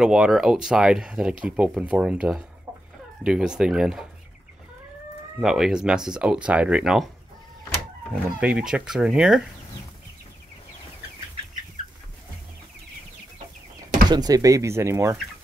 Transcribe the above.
Of water outside that I keep open for him to do his thing in. That way his mess is outside right now. And the baby chicks are in here. Shouldn't say babies anymore.